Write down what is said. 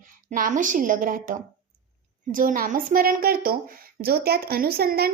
नाम शिल्लक राहतं. जो नामस्मरण करतो, जो त्यात अनुसंधान.